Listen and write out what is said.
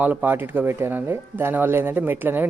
మామూలు పాటిట్గా పెట్టానండి. దానివల్ల ఏంటంటే మెట్లు అనేవి.